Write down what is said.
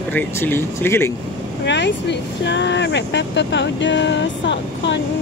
Red chili, cili giling. Rice with flour, red pepper powder, salt, corn.